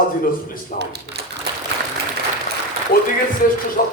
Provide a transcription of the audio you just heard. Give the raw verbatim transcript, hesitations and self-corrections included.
কাজী নজরুল ইসলাম। ওদিকের শ্রেষ্ঠ।